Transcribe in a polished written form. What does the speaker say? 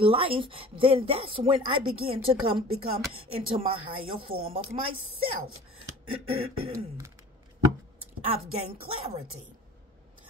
Life, then that's when I begin to become into my higher form of myself. I've gained clarity.